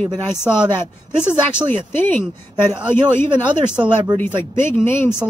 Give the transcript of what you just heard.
And I saw that this is actually a thing that, you know, even other celebrities, like big name celebrities,